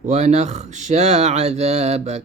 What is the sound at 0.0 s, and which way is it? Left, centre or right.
Mantra, right.